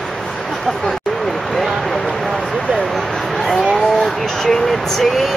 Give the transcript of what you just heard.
Oh, die schöne Zähne.